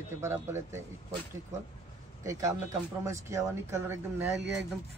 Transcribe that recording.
बराबर लेते हैं, equal to equal, कहीं काम में कंप्रोमाइज़ किया हुआ नहीं। कलर एकदम नया लिया, एकदम।